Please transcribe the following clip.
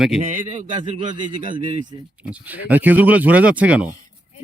নাকি? হ্যাঁ, এটা গাছের গোড়া দিয়ে যে গাছ বেরিয়েছে। আচ্ছা, আর খেজুরগুলো ঝরে যাচ্ছে কেন?